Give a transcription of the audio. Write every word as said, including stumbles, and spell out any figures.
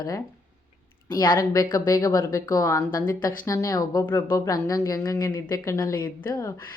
ಯಾರಿಗೆ ಬೇಕೋ ಬೇಗ ಬರಬೇಕು ಅಂತ ಅಂದಿದ ತಕ್ಷಣವೇ ಒಬ್ಬೊಬ್ರು ಒಬ್ಬೊಬ್ರು ಹಂಗಂಗೆ ಹಂಗಂಗೆ ನಿದ್ದೆ ಕಣ್ಣಲ್ಲೇ ಎದ್ದು.